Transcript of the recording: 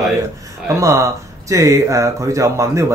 嘅。咁啊，即係佢就問呢個問。